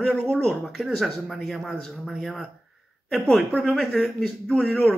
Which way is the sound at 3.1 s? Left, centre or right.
Centre.